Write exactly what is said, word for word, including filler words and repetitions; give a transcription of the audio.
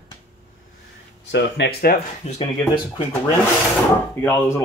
So next step, I'm just gonna give this a quick rinse to get all those little